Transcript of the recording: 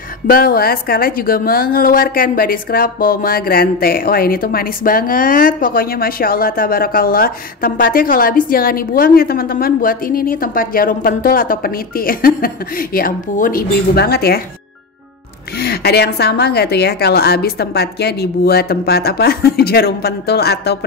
Bahwa Scarlett juga mengeluarkan body scrub pomegranate. Wah, ini tuh manis banget. Pokoknya Masya Allah, tabarakallah. Tempatnya kalau habis jangan dibuang ya teman-teman. Buat ini nih tempat jarum pentul atau peniti. Ya ampun, ibu-ibu banget ya. Ada yang sama nggak tuh ya kalau habis tempatnya dibuat tempat apa jarum pentul atau